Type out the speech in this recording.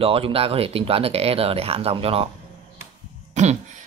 Đó chúng ta có thể tính toán được cái R để hạn dòng cho nó.